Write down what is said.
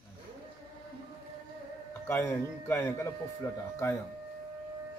A kaɲaŋ, ɲiŋ kaɲaŋ, kana fo fulata, a kaɲaŋ.